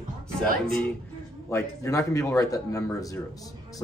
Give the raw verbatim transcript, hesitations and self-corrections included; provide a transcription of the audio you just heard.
seventy. Like, you're not gonna be able to write that number of zeros. So